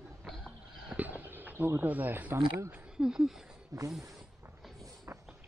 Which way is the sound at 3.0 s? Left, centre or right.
Centre.